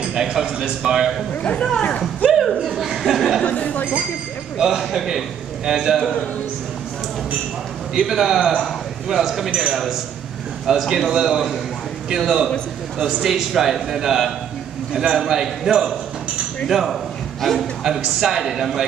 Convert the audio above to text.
I come to this bar. Woo! Oh, okay, and even when I was coming here, I was getting a little stage fright, and then I'm like, no, no, I'm excited. I'm like.